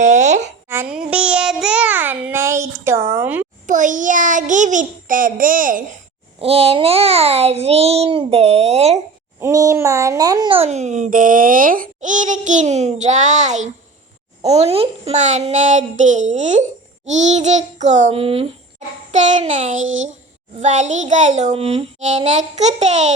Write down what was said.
நம்பியது அனைத்தும் பொய்யாகிவிட்டது என அறிந்து நீ மனம் நொந்து இருக்கின்றாய். உன் மனதில் இருக்கும் அத்தனை வலிகளும் எனக்கு.